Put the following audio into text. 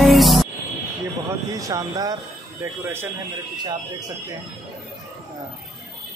ये बहुत ही शानदार डेकोरेशन है, मेरे पीछे आप देख सकते हैं।